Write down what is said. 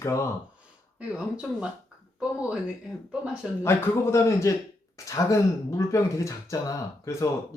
이거 엄청 막 뻐마셨네. 아니 그거보다는 이제 작은 물병이 되게 작잖아. 그래서.